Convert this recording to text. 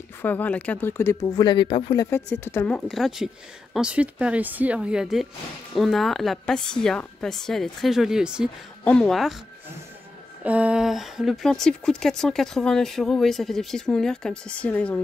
Il faut avoir la carte Brico Dépôt. Vous l'avez pas, vous la faites, c'est totalement gratuit. Ensuite, par ici, regardez, on a la Pasilla. Pasilla, elle est très jolie aussi, en noir. Le plan type coûte 489 €. Vous voyez, ça fait des petites moulures comme ceci. Là, ils ont mis